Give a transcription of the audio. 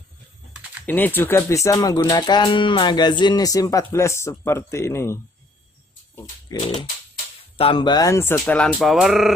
Ini juga bisa menggunakan magazin isi 14 seperti ini. Oke. Tambahan setelan power.